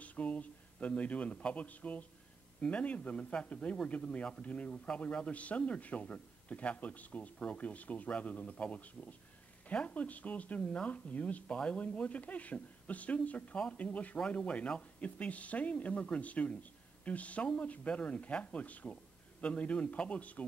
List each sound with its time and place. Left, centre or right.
0.0 s speech: left
11.5 s speech: centre